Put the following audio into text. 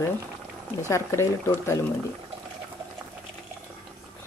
ശർക്കരയിലിട്ട് കൊടുത്താലും മതി.